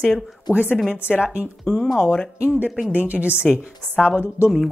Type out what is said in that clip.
O recebimento será em uma hora, independente de ser sábado, domingo.